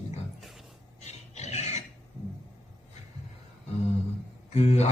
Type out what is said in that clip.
그.